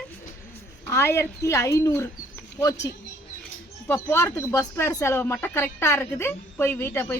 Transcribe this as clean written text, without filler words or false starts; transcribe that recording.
1500 போச்சு. இப்போ போகிறதுக்கு பஸ் பேர் செலவு மட்டும் கரெக்டாக இருக்குது. போய் வீட்டை போய்.